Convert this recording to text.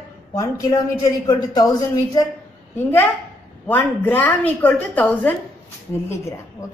1 kilometre equal to 1000 metre. இங்க 1 gram equal to 1000 milligram.